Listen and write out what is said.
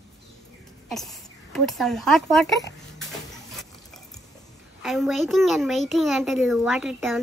Let's put some hot water. I'm waiting and waiting until the water turns.